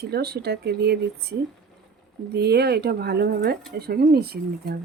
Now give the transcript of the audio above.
ছিল সেটাকে দিয়ে দিচ্ছি, দিয়ে এটা ভালোভাবে এর সঙ্গে মিশিয়ে নিতে হবে।